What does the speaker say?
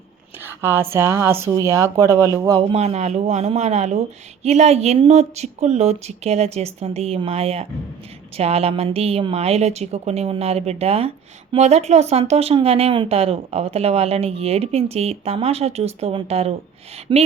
ఆశ, అసూయ, గొడవలు, అవమానాలు, అనుమానాలు ఇలా ఎన్నో చిక్కుల్లో చిక్కేలా చేస్తుంది ఈ మాయ. చాలామంది ఈ మాయలో చిక్కుకుని ఉన్నారు బిడ్డ. మొదట్లో సంతోషంగానే ఉంటారు. అవతల వాళ్ళని ఏడిపించి తమాషా చూస్తూ ఉంటారు. మీ